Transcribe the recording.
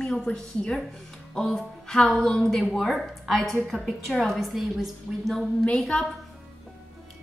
Over here of how long they were. I took a picture, obviously it was with no makeup.